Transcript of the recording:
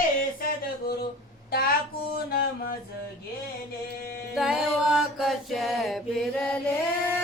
सद्गुरु टाकून मज गेले. दैव कसे फिरले.